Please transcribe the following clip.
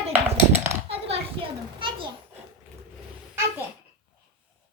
Kaybedecek. Hadi başlayalım. Hadi. Hadi.